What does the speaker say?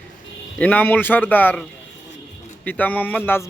ইনামুল সর্দার, পিতা মোহাম্মদ নাজমুল।